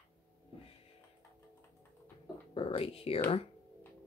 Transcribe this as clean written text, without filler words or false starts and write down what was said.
Right here.